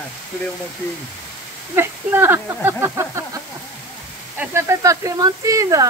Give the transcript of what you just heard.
Clémentine. Mais non. Elle s'appelle pas Clémentine.